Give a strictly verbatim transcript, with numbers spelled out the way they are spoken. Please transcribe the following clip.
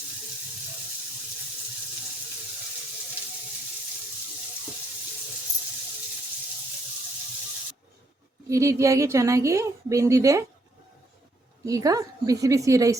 ಈ ರೀತಿಯಾಗಿ ಚೆನ್ನಾಗಿ ಬೆಂದಿದೆ. ಈಗ ಬಿಸಿ ಬಿಸಿ ರೈಸ್.